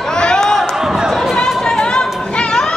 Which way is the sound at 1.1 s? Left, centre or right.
Centre.